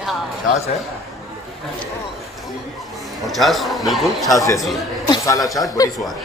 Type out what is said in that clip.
छाछ है और छाछ बिल्कुल छाछ जैसी है, मसाला छाछ बड़ी स्वाद।